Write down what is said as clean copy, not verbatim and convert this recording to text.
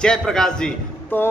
जय प्रकाश जी। तो।